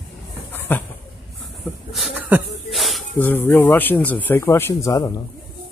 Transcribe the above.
Is it real Russians and fake Russians? I don't know.